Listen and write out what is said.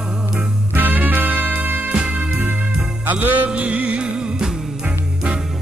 I love you.